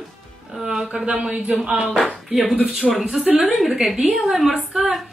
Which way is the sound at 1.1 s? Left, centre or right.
Right.